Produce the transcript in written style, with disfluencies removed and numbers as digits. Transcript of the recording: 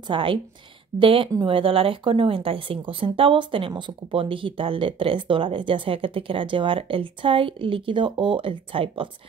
Tide de $9.95. Tenemos un cupón digital de $3, ya sea que te quieras llevar el Tide líquido o el Tide Pods.